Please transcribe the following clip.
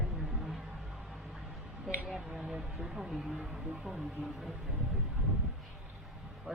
แต่ยากเรา ซื้อของดีๆ ซื้อของดีๆ